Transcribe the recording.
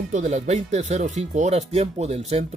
De las 20:05 horas tiempo del centro.